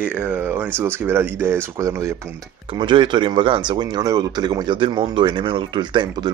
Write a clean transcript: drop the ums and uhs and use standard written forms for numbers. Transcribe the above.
E ho iniziato a scrivere idee sul quaderno degli appunti. Come ho già detto, ero in vacanza, quindi non avevo tutte le comodità del mondo e nemmeno tutto il tempo del